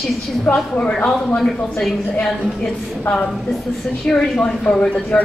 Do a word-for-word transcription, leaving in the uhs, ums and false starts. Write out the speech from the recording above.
She's, she's brought forward all the wonderful things, and it's, um, it's the security going forward that the